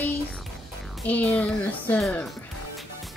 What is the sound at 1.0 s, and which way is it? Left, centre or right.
A woman's voice, centre.